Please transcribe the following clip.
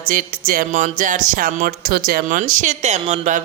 Budget যেমন, যার সামর্থ্য যেমন, সে তেমনভাবে।